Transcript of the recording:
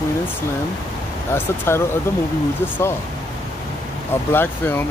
Queen and Slim. That's the title of the movie we just saw. A black film.